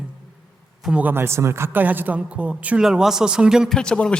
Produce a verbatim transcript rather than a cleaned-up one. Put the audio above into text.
부모가 말씀을 가까이 하지도 않고 주일날 와서 성경 펼쳐보는 것이.